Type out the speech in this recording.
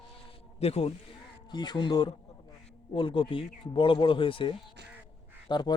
দেখুন কি সুন্দর ওলকপি, কি বড় বড় হয়েছে। তারপর।